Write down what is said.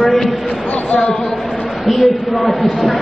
So he, if you like, is.